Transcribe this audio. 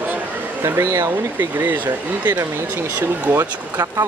Também é a única igreja inteiramente em estilo gótico catalão.